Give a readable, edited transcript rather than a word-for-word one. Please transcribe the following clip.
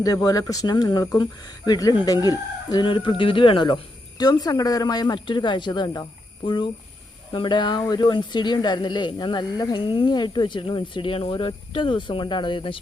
ഇതേപോലെ പ്രശ്നം നിങ്ങൾക്കും വീട്ടിലുണ്ടെങ്കിൽ ഇതിനൊരു പ്രതിവിധി വേണമല്ലോ. ഏറ്റവും സങ്കടകരമായ മറ്റൊരു കാഴ്ച കണ്ടോ, പുഴു. നമ്മുടെ ആ ഒരു ഒൻസിഡി ഉണ്ടായിരുന്നില്ലേ, ഞാൻ നല്ല ഭംഗിയായിട്ട് വെച്ചിരുന്ന ഒൻസിഡിയാണ്. ഒരൊറ്റ ദിവസം കൊണ്ടാണ് അത്.